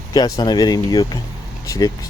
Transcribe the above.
Gel sana vereyim bir yok. Çilek.